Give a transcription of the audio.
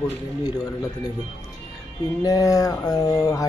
കൊടുക്കേണ്ടി വരും ഒരെണ്ണത്തിനൊക്കെ. പിന്നെ.